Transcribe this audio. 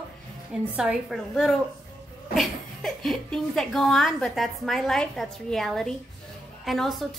And sorry for the little things that go on, but that's my life, that's reality. And also